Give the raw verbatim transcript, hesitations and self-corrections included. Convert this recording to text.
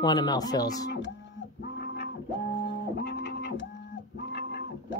one M L fills.